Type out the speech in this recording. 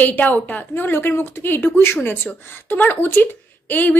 এইটা ওটা, তুমি যখন লোকের মুখ থেকে এইটুকুই শুনেছো, তোমার উচিত এই।